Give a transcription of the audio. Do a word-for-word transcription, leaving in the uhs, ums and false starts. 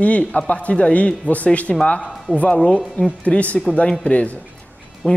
E, a partir daí, você estimar o valor intrínseco da empresa. O